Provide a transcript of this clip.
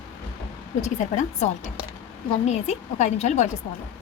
రుచికి సరిపడా సాల్ట్. ఇవన్నీ వేసి ఒక 5 నిమిషాలు బాయిల్ చేసుకోవాలి.